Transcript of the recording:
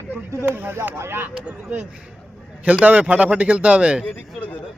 খেলতে হবে, ফাটাফাটি খেলতে হবে।